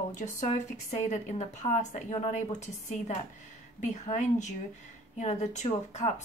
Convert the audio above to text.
You're so fixated in the past that you're not able to see that behind you, you know, the Two of Cups.